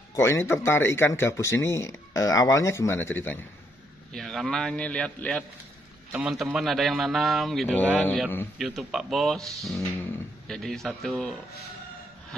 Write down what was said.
Kok ini tertarik ikan gabus ini awalnya gimana ceritanya? Ya karena ini lihat-lihat teman-teman ada yang nanam gitu kan, lihat YouTube Pak Bos. Jadi satu.